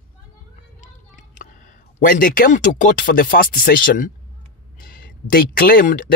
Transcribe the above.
When they came to court for the first session, they claimed.